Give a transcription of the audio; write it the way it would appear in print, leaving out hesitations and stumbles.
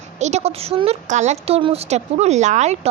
এটা কত সুন্দর কালার তরমুজটা, পুরো লাল।